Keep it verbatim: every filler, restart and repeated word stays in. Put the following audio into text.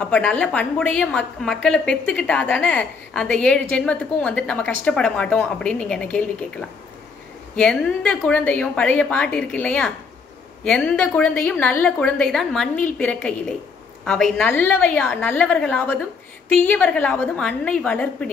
அப்போ நல்ல பண்புடைய மக் மக்களை பெற்றுக்கிட்டா தானே அந்த ஏழு ஜென்மத்துக்கும் வந்துட்டு நம்ம கஷ்டப்பட மாட்டோம் அப்படின்னு நீங்கள் என்ன கேள்வி கேட்கலாம். எந்த குழந்தையும், பழைய பாட்டு இருக்கு இல்லையா, எந்த குழந்தையும் நல்ல குழந்தை தான் மண்ணில் பிறக்கையிலே, அவை நல்லவையா நல்லவர்களாவதும் தீயவர்களாவதும் அன்னை வளர்ப்பு.